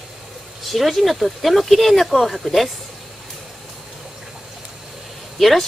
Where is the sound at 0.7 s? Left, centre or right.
Centre.